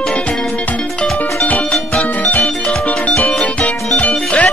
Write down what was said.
(no speech)